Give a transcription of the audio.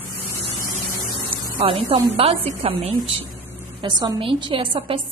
Olha, então, basicamente, é somente essa pecinha.